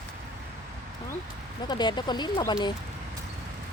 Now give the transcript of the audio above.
แล้วก็แดดแล้วก็รินแล้วบัดนี้